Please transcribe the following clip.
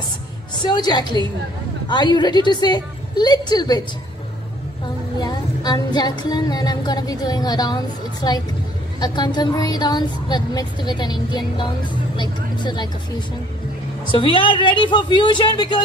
So Jacqueline, are you ready to say little bit? Yeah, I'm Jacqueline and I'm gonna be doing a dance. It's like a contemporary dance but mixed with an Indian dance. Like it's like a fusion. So we are ready for fusion because